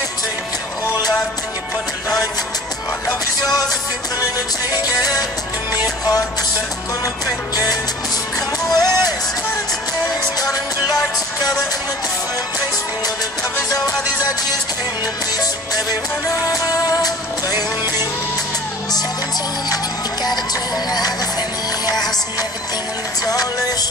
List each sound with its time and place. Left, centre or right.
4.8 s music: left
8.6 s music: left
12.5 s music: left
16.4 s music: left
17.5 s music: right
20.7 s music: left
23.2 s music: left